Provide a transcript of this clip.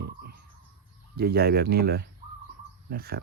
ใหญ่ ๆ แบบนี้เลยนะครับ